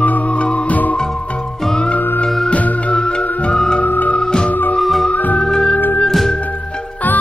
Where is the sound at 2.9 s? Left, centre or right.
Left.